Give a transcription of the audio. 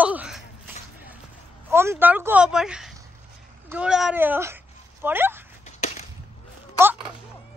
ઓમ તડકો પણ જોરદાર પડ્યો.